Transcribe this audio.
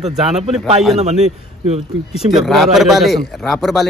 त जान पनि पाइएन भन्ने किसिमका राप्रपाले।